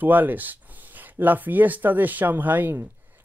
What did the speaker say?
La fiesta de Samhain.